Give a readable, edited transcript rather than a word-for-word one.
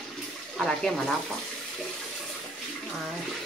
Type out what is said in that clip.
A la quema el agua.